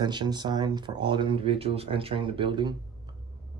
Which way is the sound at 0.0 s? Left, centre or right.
Centre.